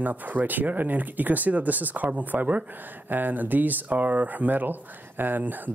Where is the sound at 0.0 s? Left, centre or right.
Right.